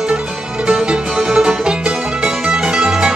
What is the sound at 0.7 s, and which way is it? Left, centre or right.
Music, centre.